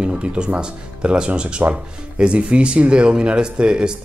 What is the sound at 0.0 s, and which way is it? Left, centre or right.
Speech, right.